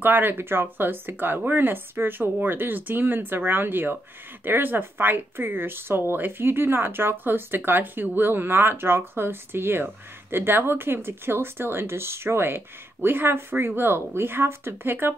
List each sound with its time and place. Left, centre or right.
0.0 s speech: right